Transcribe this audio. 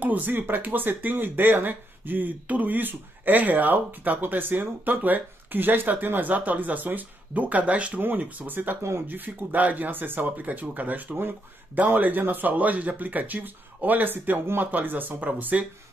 Inclusive, para que você tenha ideia, né, de tudo isso é real que está acontecendo, tanto é que já está tendo as atualizações do Cadastro Único. Se você está com dificuldade em acessar o aplicativo Cadastro Único, dá uma olhadinha na sua loja de aplicativos, olha se tem alguma atualização para você.